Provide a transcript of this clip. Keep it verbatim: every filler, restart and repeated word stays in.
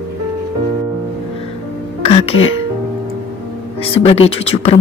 Kakek, sebagai cucu perempuan.